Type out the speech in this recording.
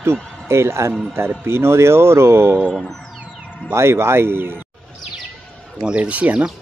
YouTube, el Antarpino de Oro. Bye bye. Como les decía, ¿no?